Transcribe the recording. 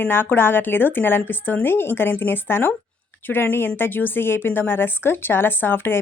నాకు కూడా ఆగట్లేదు, తినాలనిపిస్తుంది. ఇంకా నేను తినేస్తాను. చూడండి ఎంత జ్యూసీగా అయిపోయిందో మన రస్క్, చాలా సాఫ్ట్గా.